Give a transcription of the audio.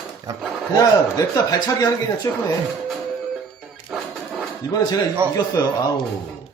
그냥 냅다 발차기 하는 게 그냥 최고네. 이번에 제가 이겼어요. 아우.